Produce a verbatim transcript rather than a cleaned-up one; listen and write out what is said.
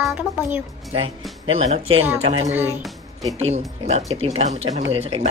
Cái mức bao nhiêu? Đây, nếu mà nó trên một trăm hai mươi thì tim cảnh báo, nhịp tim cao hơn một trăm hai mươi thì sẽ cảnh báo.